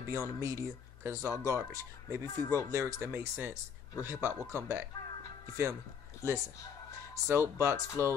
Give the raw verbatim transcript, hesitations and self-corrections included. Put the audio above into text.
Be on the media, 'cause it's all garbage. Maybe if we wrote lyrics that make sense, real hip hop will come back. You feel me? Listen. Soapbox flow.